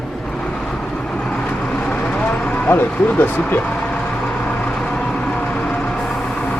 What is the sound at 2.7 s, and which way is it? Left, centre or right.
Speech, left.